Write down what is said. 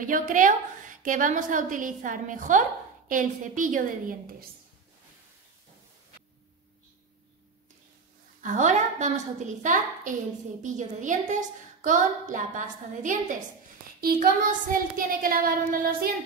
Yo creo que vamos a utilizar mejor el cepillo de dientes. Ahora vamos a utilizar el cepillo de dientes con la pasta de dientes. ¿Y cómo se tiene que lavar uno los dientes?